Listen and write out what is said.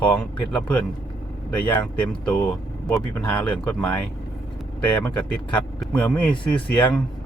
ของเพชรลำเพลิน ได้อย่างเต็มโตบ่มีปัญหาเรื่องกฎหมาย แต่มันก็ติดขัดเมื่อมีชื่อเสียง